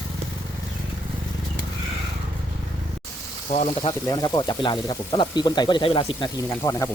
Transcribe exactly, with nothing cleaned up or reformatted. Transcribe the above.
พอลงกระทะเสร็จแล้วนะครับก็จับเวลาเลยนะครับผมสำหรับปีกบนไก่ก็จะใช้เวลา สิบ นาทีในการทอดนะครับผม